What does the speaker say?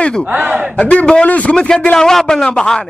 Haddii booliisku mid ka dilaan waa bannaan baxaane.